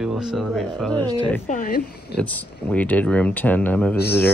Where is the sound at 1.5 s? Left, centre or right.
Left.